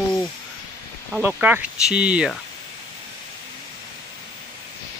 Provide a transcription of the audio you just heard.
A Locartia.